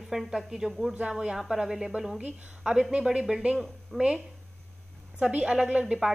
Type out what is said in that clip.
तक की जो गुड्स हैं वो यहाँ पर अवेलेबल होंगी। अब इतनी बड़ी बिल्डिंग में सभी अलग अलग डिपार्टमेंट।